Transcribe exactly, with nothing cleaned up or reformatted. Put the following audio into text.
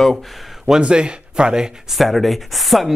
Wednesday, Friday, Saturday, Sunday.